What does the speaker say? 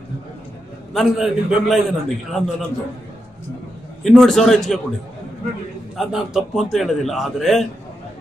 ನನಗೆ ನಿಮ್ಮ ಬೆಂಬಲ ಇದೆ ನನಗೆ, ನಂದು ಇನ್ನೂ 2,000 ಹೆಚ್ಚಿಗೆ ಕೊಡಿ, ಅದು ನಾನು ತಪ್ಪು ಅಂತ ಹೇಳೋದಿಲ್ಲ. ಆದರೆ.